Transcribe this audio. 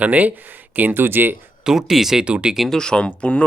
এখানে কিন্তু যে ত্রুটি, সেই ত্রুটি কিন্তু সম্পূর্ণ।